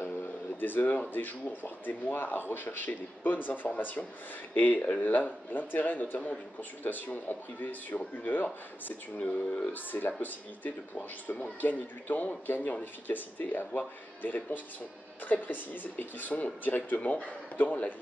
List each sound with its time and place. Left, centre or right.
0.0 s a sound: left
1.1 s speech: left
9.2 s speech: left
9.7 s speech: left